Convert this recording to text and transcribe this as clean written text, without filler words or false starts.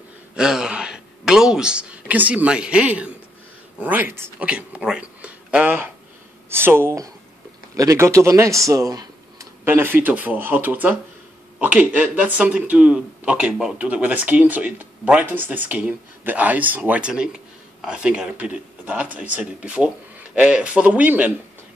Glows. You can see my hand. Right. Okay. All right. So let me go to the next benefit of hot water. Okay, that's something to, okay, about with the skin. So it brightens the skin, the eyes, whitening. I think I repeated that. I said it before. For the women,